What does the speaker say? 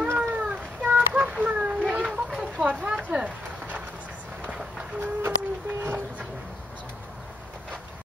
Ja, guck mal. Ja, ich guck sofort, warte.